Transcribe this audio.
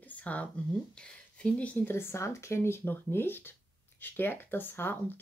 Das Haar. Finde ich interessant, kenne ich noch nicht. Stärkt das Haar und